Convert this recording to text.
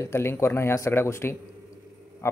त्या लिंकवरनं ह्या सगळ्या गोष्टी.